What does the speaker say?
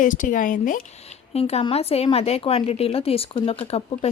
టేస్టీగా అయింది. ఇంకా అమ్మ సేమ్ అదే క్వాంటిటీలో తీసుకుంది. ఒక కప్పు.